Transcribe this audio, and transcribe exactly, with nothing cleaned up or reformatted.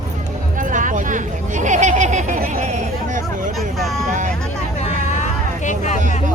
ก็รับ ปล่อยยืนแข็งเลย แม่เผลอเลยบอกได้ โอเคค่ะ